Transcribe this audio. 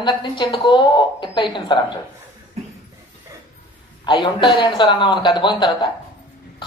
నిన్నటి నుంచి ఎందుకో ఇట్లా అయిపోయింది సార్ అంటాడు. అవి ఉంటాయి సార్ అన్నాం అనుకో, అది పోయిన తర్వాత.